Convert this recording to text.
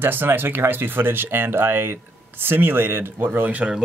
Destin, I took your high-speed footage and I simulated what rolling shutter